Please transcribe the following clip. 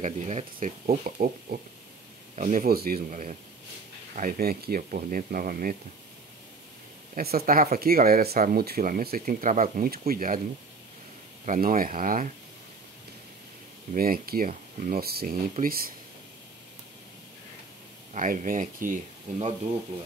Direto, você... Opa, opa, opa. É o nervosismo, galera. Aí vem aqui, ó, por dentro novamente. Essas tarrafas aqui, galera, essa multifilamento, você tem que trabalhar com muito cuidado, né? Pra não errar. Vem aqui, ó, nó simples. Aí vem aqui o nó duplo.